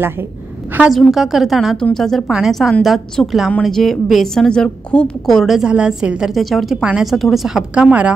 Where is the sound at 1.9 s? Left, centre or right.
Centre.